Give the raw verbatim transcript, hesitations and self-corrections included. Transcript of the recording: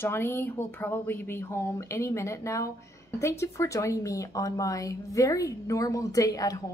Johnny will probably be home any minute now. Thank you for joining me on my very normal day at home.